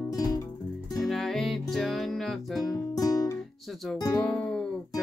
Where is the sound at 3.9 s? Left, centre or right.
Left.